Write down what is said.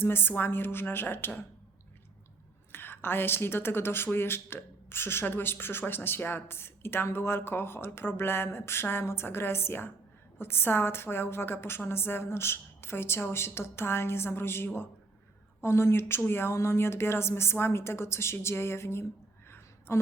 Zmysłami różne rzeczy. A jeśli do tego doszły jeszcze, przyszedłeś, przyszłaś na świat i tam był alkohol, problemy, przemoc, agresja, to cała twoja uwaga poszła na zewnątrz, twoje ciało się totalnie zamroziło. Ono nie czuje, ono nie odbiera zmysłami tego, co się dzieje w nim. Ono